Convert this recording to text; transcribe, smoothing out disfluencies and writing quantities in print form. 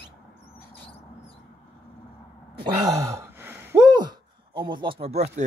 Wow. Woo! Almost lost my breath there.